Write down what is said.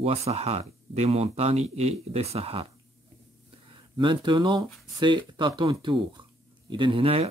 وصحاري، des montagnes et des Saharas. Maintenant, c'est à ton tour. إذا هنا.